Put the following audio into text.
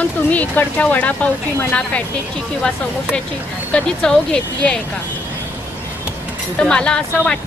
तुम्ही इकडच्या वडापावची म्हणा, पॅटीसची किंवा समोश्याची कधी चव घेतली आहे का? तर मला असं वाटतं.